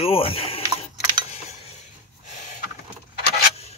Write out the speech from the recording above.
Doing?